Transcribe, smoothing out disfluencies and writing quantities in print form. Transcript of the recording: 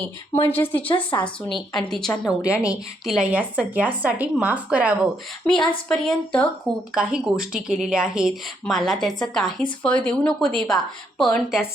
म्हणजेच तिच्या सासूने आणि तिच्या नवऱ्याने तिला या सगळ्यासाठी माफ करावं. मी आजपर्यंत खूप काही गोष्टी केलेल्या आहेत, मला त्याचं काहीच फळ देऊ नको देवा, पण त्या.